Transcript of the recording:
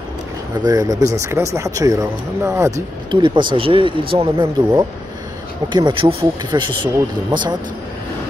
هذا لا business class لا حتى شيء، راهو عادي، tous les passagers ils ont le même droit. وكيما تشوفوا كيفاش الصعود للمصعد.